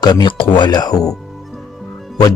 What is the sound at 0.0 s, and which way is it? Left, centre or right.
Speech, left.